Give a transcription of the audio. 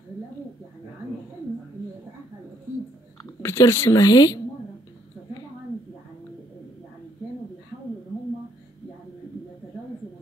بترسم اهي. فطبعا يعني كانوا بيحاولوا ان هم يعني يتجاوزوا.